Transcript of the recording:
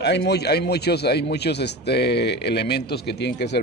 Hay muchos elementos que tienen que ser.